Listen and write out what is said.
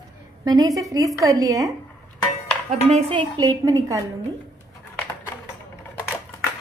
मैंने इसे फ्रीज कर लिया है। अब मैं इसे एक प्लेट में निकाल लूँगी।